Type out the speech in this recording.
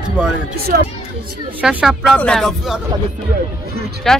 Social problem.